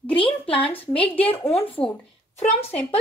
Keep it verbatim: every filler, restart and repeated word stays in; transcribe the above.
Green plants make their own food from simple.